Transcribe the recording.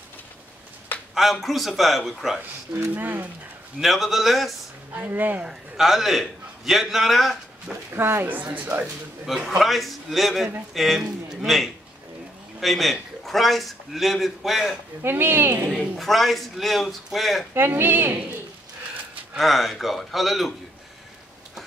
I am crucified with Christ. Amen. Nevertheless, I live. I live. Yet not I, Christ. But Christ liveth in me. Amen. Christ liveth where? In me. Christ lives where? In me. My God. Hallelujah.